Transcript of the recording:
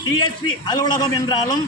DSP அலுவலகம் என்றாலும்.